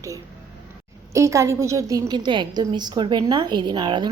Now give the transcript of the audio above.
এই কালী পুজোর দিন কিন্তু একদম মিস করবেন না। এই দিন আরাধনা।